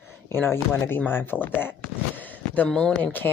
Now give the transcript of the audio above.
You know, you want to be mindful of that. The moon in